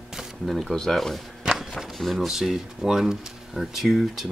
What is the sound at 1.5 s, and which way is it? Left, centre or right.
Speech, centre.